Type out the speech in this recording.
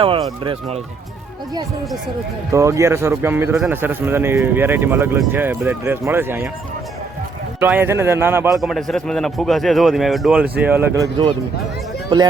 Dress મળે છે? 1100 રૂપિયા શરૂ થાય. તો 1100 રૂપિયામાં મિત્રો છે ને સરસ મજાની વેરાયટીમાં અલગ અલગ છે બધા ડ્રેસ મળે છે અહીંયા. તો અહીંયા છે ને નાના બાળકો માટે સરસ મજાના ફુગા છે. જુઓ તમે, ડોલ છે અલગ અલગ, જુઓ તમે. પ્લેન.